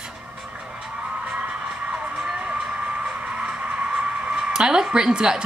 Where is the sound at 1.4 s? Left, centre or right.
Right.